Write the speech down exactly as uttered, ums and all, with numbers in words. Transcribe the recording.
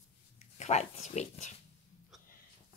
Quite sweet.